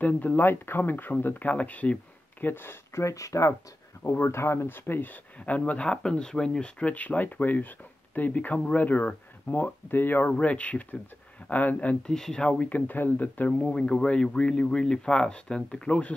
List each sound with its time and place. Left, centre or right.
0.0 s speech: left
2.4 s speech: left
3.0 s speech: left
4.2 s speech: left
5.4 s speech: left
10.3 s speech: left
12.1 s speech: centre